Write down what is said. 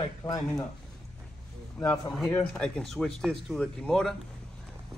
Climbing up. Now from here, I can switch this to the Kimura.